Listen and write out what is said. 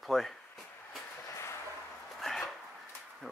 Play.